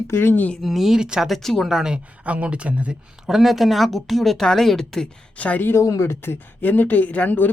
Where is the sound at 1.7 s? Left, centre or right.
Centre.